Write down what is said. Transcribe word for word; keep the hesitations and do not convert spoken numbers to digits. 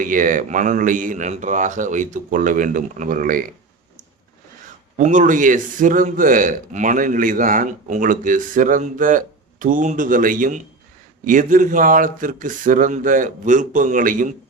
மனநிலையை நன்றாக வைத்து கொள்ள வேண்டும் நண்பர்களே. உங்களுடைய சிறந்த மனநிலைதான் உங்களுக்கு சிறந்த தூண்டுதலையும் எதிர்காலத்திற்கு சிறந்த விருப்பங்களையும்.